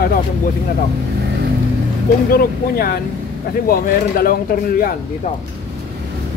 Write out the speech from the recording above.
Ito, itong bushing na to. Kung durog po niyan, kasi po, mayroon dalawang tornilyo yan dito.